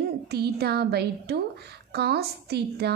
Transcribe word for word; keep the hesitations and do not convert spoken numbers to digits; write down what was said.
Theta by two cos theta.